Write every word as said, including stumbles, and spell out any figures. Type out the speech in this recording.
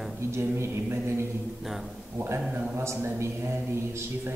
لجميع بدنه. نعم. وأن الغسل بهذه الصفة.